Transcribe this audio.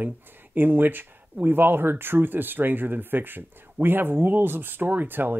In which we've all heard truth is stranger than fiction. We have rules of storytelling.